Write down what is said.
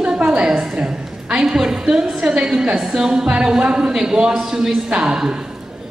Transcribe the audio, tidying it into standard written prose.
Palestra: A importância da educação para o agronegócio no Estado.